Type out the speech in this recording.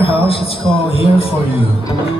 House. It's called Here For You.